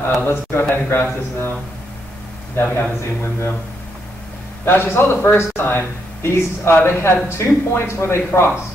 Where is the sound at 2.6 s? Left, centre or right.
Left.